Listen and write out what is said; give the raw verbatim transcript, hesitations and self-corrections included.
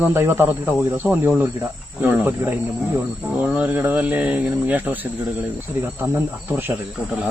ಒಂದು ಐವತ್ತು ಅರವತ್ತು ಗಿಡ ಹೋಗಿದೆ ಸರ್. ಒಂದು ಏಳ್ನೂರು ಗಿಡ, ಇಪ್ಪತ್ತು ಗಿಡ ಹಿಂದೆ ಮುಂದೆ ಏಳ್ನೂರು. ಏಳ್ನೂರು ಗಿಡದಲ್ಲಿ ಈಗ ನಿಮ್ಗೆ ಎಷ್ಟು ವರ್ಷದ ಗಿಡಗಳಿವೆ? ಸರ್, ಈಗ ಹತ್ತು ಹನ್ನೊಂದು ಹತ್ತು ವರ್ಷ ಆಗಿದೆ. ಟೋಟಲ್.